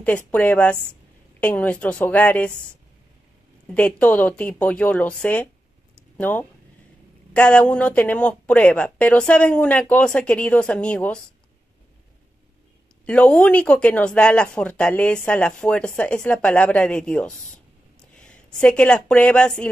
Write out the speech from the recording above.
Pruebas en nuestros hogares de todo tipo, yo lo sé, ¿no? Cada uno tenemos prueba, pero ¿saben una cosa, queridos amigos? Lo único que nos da la fortaleza, la fuerza, es la palabra de Dios. Sé que las pruebas y